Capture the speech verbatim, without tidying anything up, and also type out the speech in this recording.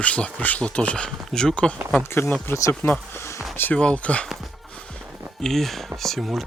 Прийшло, прийшло теж джуко, анкерна прицепна сівалка і сімуль.